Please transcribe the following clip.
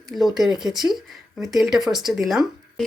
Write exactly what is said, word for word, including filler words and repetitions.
লোতে রেখেছি। আমি তেলটা ফার্স্টে দিলাম।